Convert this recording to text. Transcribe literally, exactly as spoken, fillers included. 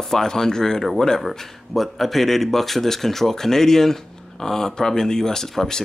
five hundred or whatever. But I paid eighty bucks for this control Canadian. Uh, probably in the U S it's probably